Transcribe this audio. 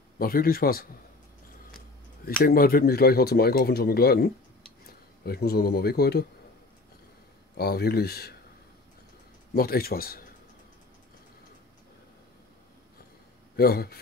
Macht wirklich Spaß. Ich denke mal, es wird mich gleich noch zum Einkaufen schon begleiten. Ich muss auch noch mal weg heute. Aber wirklich, macht echt Spaß. Ja.